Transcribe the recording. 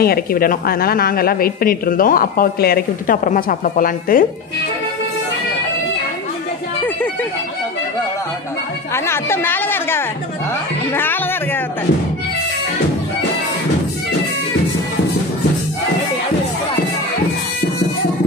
இறக்கி விடணும். அதனால் நாங்கள் எல்லாம் வெயிட் பண்ணிட்டு இருந்தோம். அப்பாவுக்குள்ள இறக்கி விட்டுட்டு அப்புறமா சாப்பிட போகலான்ட்டு. ஆனால் அத்தை மேலே தான் இருக்காவ, மேலே தான் இருக்காவ அத்தை.